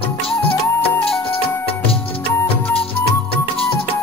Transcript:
(no speech)